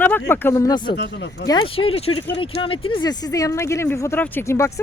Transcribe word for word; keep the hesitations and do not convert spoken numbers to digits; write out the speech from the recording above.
Bak bakalım nasıl. Gel şöyle, çocuklara ikram ettiniz ya, siz de yanına gelin bir fotoğraf çekeyim. Baksana.